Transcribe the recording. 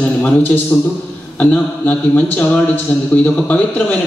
మనవి చేసుకుంటూ, అన్న నాకు ఈ మంచి అవార్డు ఇచ్చినందుకు, ఇది ఒక పవిత్రమైన.